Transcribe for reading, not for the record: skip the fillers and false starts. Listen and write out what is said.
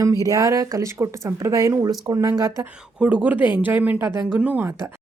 ನಮ್ಮ ಹಿರಿಯರ ಕಲಿಸ್ಕೊಟ್ಟ ಸಂಪ್ರದಾಯನೂ ಉಳಿಸ್ಕೊಂಡಂಗೆ ಆತ, ಹುಡುಗರ್ದು ಎಂಜಾಯ್ಮೆಂಟ್ ಆದಂಗೂ ಆತ.